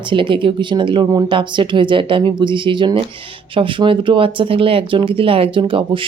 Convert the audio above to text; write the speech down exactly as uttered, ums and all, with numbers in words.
ছেলেকে কেউ কিছু না দিলে ওর মনটা আপসেট হয়ে যায়, এটা আমি বুঝি। সেই জন্যে সবসময় দুটো বাচ্চা থাকলে একজনকে দিলে আরেকজনকে অবশ্যই।